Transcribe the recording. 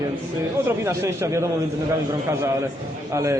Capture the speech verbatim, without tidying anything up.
Więc y, odrobina szczęścia, wiadomo, między nogami bramkarza, ale, ale.